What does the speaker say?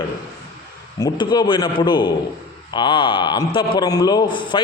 ముట్టుకోబోయినప్పుడు ఆ అంతఃపురంలో.